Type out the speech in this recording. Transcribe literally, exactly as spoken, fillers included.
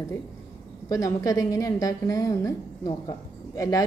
അപ്പോൾ നമുക്കതെങ്ങനെയാണ് ഉണ്ടാക്കണതെന്ന് നോക്കാം. എല്ലാവരും.